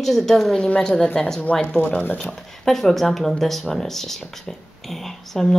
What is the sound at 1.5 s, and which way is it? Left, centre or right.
Speech, left.